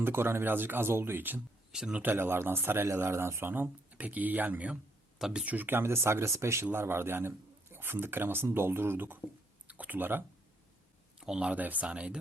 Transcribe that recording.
Fındık oranı birazcık az olduğu için işte Nutella'lardan, Sarella'lardan sonra pek iyi gelmiyor. Tabii biz çocukken bir de Sagra Special'lar vardı. Yani fındık kremasını doldururduk kutulara. Onlar da efsaneydi.